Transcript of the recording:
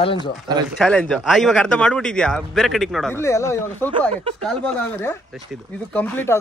Challenge. ಇವಾಗ ಅರ್ಧ ಮಾಡ್ಬಿಟ್ಟಿದ್ಯಾ, ಬೇರೆ ಕಡೆಗೆ ನೋಡೋಣ. ಇಲ್ಲಿ ಎಲ್ಲ ಇವಾಗ ಸ್ವಲ್ಪ ಕಾಲ್ ಭಾಗ ಆಗದೆ ಎಷ್ಟಿದು? ಇದು ಕಂಪ್ಲೀಟ್.